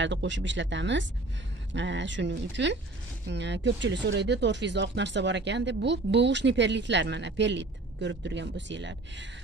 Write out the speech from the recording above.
Qo'shib ishlatamiz. Shuning uchun ko'pchilik so'raydi, torfingizda oq narsa bor ekan deb. Bu бэушный perlitlar, mana perlit ko'rib turgan bo'lsanglar.